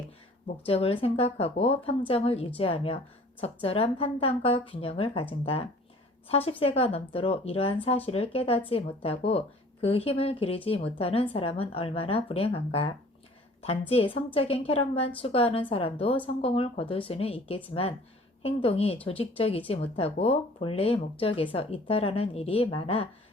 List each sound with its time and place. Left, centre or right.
0.6 s speech: left
6.2 s speech: left